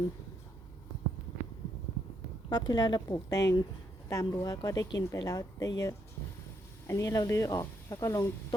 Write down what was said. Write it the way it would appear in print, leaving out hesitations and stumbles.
รอบที่แล้วเราปลูกแตงตามรั้วก็ได้กินไปแล้วได้เยอะ อันนี้เรารื้อออกแล้วก็ลงต้น